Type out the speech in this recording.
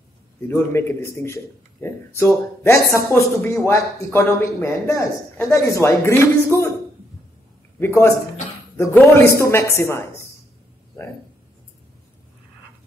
They don't make a distinction. Okay? So that's supposed to be what economic man does. And that is why greed is good. Because the goal is to maximize. Right?